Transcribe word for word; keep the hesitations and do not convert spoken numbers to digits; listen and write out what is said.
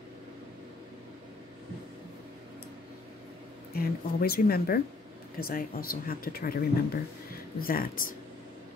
And always remember, because I also have to try to remember that.